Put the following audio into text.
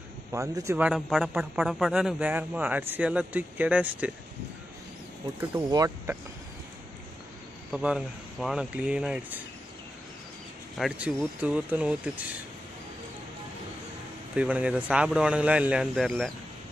வந்துச்சு வடம் பட பட பட படன்னு வேகமாக அரிசியெல்லாம் தூக்கி கிடச்சிட்டு விட்டுட்டு ஓட்டேன். இப்போ பாருங்கள், வானம் க்ளீனாகிடுச்சு. அடித்து ஊற்று ஊற்றுன்னு ஊற்றுச்சு. இப்போ இவனுங்க இதை சாப்பிடுவானுங்களா இல்லையான்னு தெரில.